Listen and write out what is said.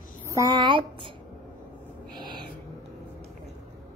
Fat.